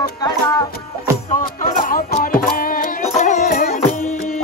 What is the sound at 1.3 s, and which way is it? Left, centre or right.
Music, left.